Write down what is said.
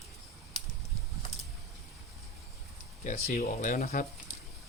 แกะซีลออกแล้วนะครับ